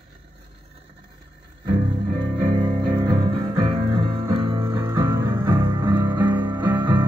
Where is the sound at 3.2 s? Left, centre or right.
Centre.